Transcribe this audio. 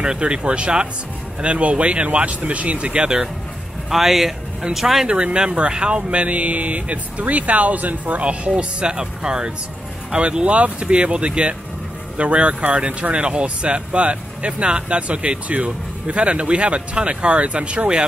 134 shots, and then we'll wait and watch the machine together. I am trying to remember how many, it's 3,000 for a whole set of cards. I would love to be able to get the rare card and turn in a whole set, but if not, that's okay too. We have a ton of cards. I'm sure we have.